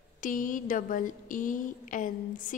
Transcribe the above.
TEEN.